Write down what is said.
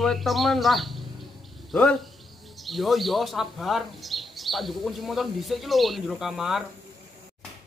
Suwe temen lah. Dul. Yo yo sabar. Tak njukuk kunci motor dhisik iki lho ning jero kamar.